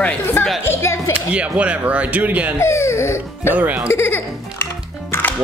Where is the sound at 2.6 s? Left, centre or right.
Left.